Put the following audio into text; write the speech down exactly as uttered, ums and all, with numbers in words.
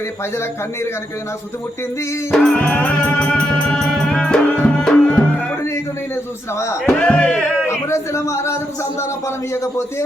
ప్రజల కన్నీరు కనుక నాకు శుద్ధి ముట్టింది. ఇప్పుడు నీకు నేనే చూసినావా? అమరేశ్వర మహారాజుకు సంతాన ఫలం ఇవ్వకపోతే.